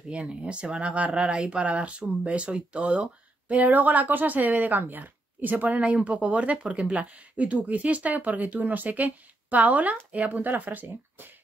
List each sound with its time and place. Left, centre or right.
0.1 s speech: centre